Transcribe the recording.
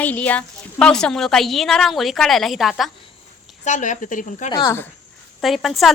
राहिली या पावसामुळं काही येणार रांगोळी काढायला इथं आता. चालू आहे आपलं, तरी पण काढायचं. तरी पण चालू.